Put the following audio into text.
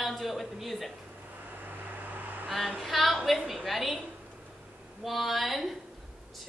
Do it with the music. And count with me. Ready? 1,